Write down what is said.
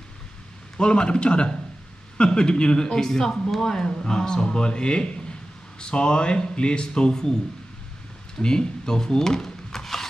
Oh, lemak dah pecah dah. Dia punya egg dia. Oh, Soft boil. Ha, soft boiled egg. Soy glazed tofu. Ni tofu.